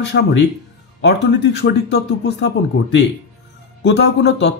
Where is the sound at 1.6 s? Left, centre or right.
Left.